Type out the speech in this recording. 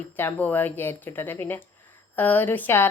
കുളിച്ചാൻ പോവാ വിചാരിച്ചിട്ടോ. പിന്നെ ഒരു ഉഷാർ.